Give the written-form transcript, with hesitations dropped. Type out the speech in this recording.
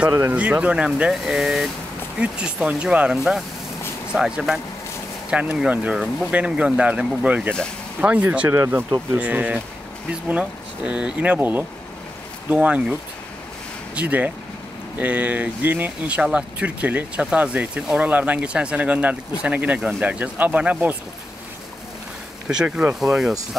Karadeniz'den. Bir dönemde 300 ton civarında sadece ben kendim gönderiyorum. Bu benim gönderdiğim bu bölgede. Hangi ilçelerden topluyorsunuz? Biz bunu İnebolu, Doğanyurt, Cide, yeni inşallah Türkeli, Çatalzeytin oralardan geçen sene gönderdik. Bu sene yine göndereceğiz. Abana, Bozkurt. Teşekkürler, kolay gelsin.